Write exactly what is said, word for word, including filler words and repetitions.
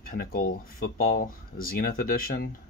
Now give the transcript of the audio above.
Pinnacle Football Zenith Edition.